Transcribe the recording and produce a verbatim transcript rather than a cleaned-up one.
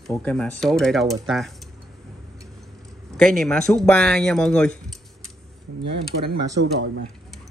Ủa cái mã số để đâu rồi ta? Cây này mã số ba nha mọi người. Không nhớ em có đánh mã số rồi mà.